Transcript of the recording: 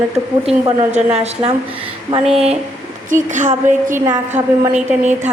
একটু পুডিং বানানোর জন্য আসলাম। মানে কি খাবে কি না খাবে, মানে এটা নিয়ে।